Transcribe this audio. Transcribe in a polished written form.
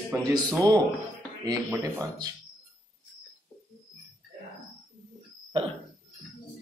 पंजे 100, 1/5, है ना।